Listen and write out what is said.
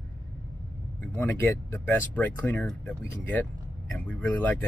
We want to get the best brake cleaner that we can get, and we really like the